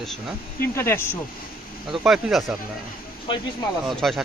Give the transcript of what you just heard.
150 না? তিনটা 150। আচ্ছা, কয় পিস আছে আপনার? 6 পিস মাল আছে। 6-7।